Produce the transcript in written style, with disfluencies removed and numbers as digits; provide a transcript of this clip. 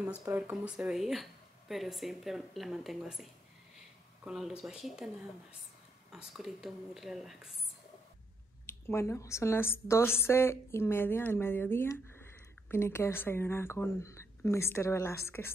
Más para ver cómo se veía, pero siempre la mantengo así, con la luz bajita nada más, oscurito, muy relax. Bueno, son las 12:30 del mediodía. Vine aquí a desayunar con Mr. Velázquez.